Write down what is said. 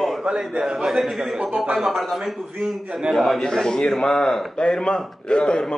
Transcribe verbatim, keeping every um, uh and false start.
Qual é a ideia? Você que vive com o teu pai no apartamento vinte. Minha mãe vive com minha irmã. Tua irmã? Quem é tua irmã?